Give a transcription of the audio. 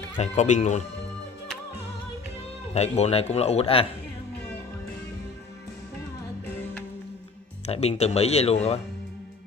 Đấy, có pin luôn. Đấy, bộ này cũng là USA. Đấy, pin từ Mỹ về luôn các bác.